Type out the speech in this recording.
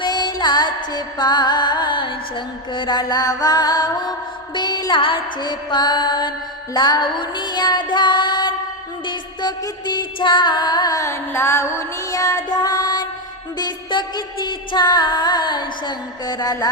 बेलाचे पान, शंकराला वाहू बेलाचे पान. लावून या ध्यान दिसतो किती छान, लावून या ध्यान दिसतो किती छान, शंकराला.